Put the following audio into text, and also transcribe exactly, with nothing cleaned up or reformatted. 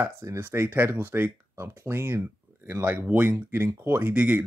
And to stay tactical, stay um, clean, and, and like avoiding getting caught. He did get